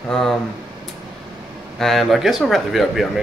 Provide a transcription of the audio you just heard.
And I guess we'll wrap the video up here.